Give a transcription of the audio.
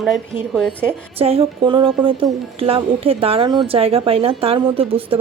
ভিড় হয়েছে। যাই হোক, কোনো রকমে তো উঠলাম, উঠে দাঁড়ানোর জায়গা পাই না, তার মধ্যে বুঝতে